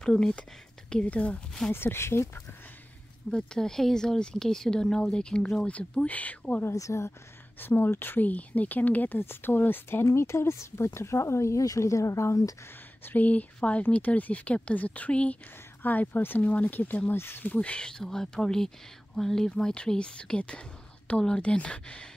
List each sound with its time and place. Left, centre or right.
0.2 s speech: centre
1.7 s speech: left
3.3 s speech: centre; by 6.6 s left
6.7 s speech: left
7.6 s speech: left
8.3 s speech: left
9.2 s speech: left
10.0 s speech: left
13.0 s speech: left
16.2 s speech: left
16.4 s speech: left
17.6 s speech: centre